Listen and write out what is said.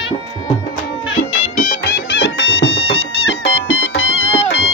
(no speech)